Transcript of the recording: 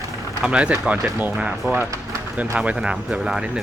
ทำอะไรให้เสร็จก่อน7โมงนะครับเพราะว่าเดินทางไปสนามเผื่อเวลานิดนึง